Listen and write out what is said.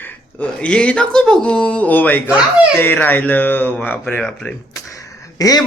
हे नको बघू. ओ my God, ते राहिलं. बापरे बापरे, हे.